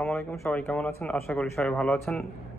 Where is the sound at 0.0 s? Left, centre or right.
Centre.